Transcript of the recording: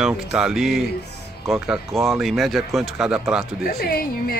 Que tá ali, Coca-Cola, em média quanto cada prato desse? Também, em